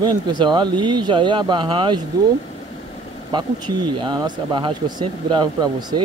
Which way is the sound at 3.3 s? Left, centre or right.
Centre.